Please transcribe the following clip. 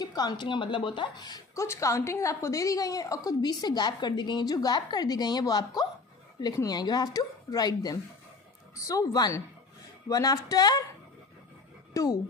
Skip counting का मतलब होता है कुछ काउंटिंग आपको दे दी गई हैं और कुछ बीच से गायब कर दी गई हैं। जो गायब कर दी गई हैं वो आपको लिखनी है। You have to write them. So 1, 1 after 2।